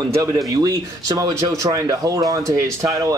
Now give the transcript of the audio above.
In WWE, Samoa Joe trying to hold on to his title.